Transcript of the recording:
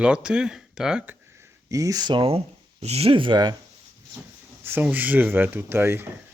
Loty, tak? I są żywe. Są żywe tutaj.